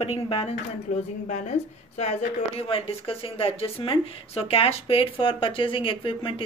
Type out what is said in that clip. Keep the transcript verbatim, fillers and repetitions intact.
Opening balance and closing balance. So as I told you while discussing the adjustment, so cash paid for purchasing equipment.